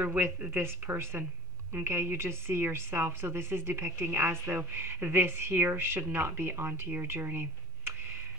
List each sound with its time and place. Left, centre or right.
0.0 s a woman's voice: right